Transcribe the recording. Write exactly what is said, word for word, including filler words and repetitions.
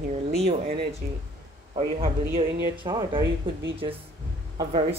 Here, Leo energy, or you have Leo in your chart, or you could be just a very